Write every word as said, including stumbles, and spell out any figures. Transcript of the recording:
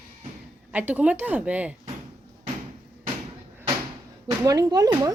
আর একটু ঘুমাতে হবে। গুড মর্নিং বলো মা।